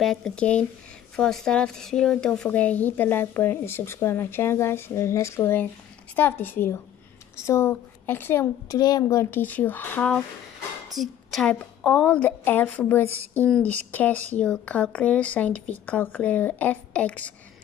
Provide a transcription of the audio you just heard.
Back again. Before I start off this video, don't forget to hit the like button and subscribe my channel, guys. Let's go ahead and start this video. So actually, today I'm going to teach you how to type all the alphabets in this Casio calculator, scientific calculator FX.